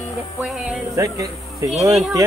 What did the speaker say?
Y después él... O sea que, si yo entiendo.